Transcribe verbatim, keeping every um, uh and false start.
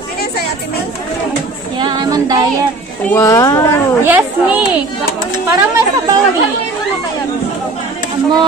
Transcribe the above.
Yeah, I'm on diet. Wow! Yes, me. Parang may sabaw, me. Amo.